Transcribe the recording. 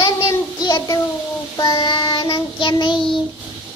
Nang kia tu pa nang kia nei.